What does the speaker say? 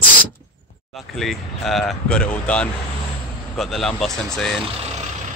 Luckily, got it all done. Got the lumbar sensor in.